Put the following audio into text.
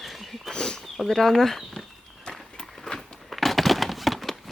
Od rana.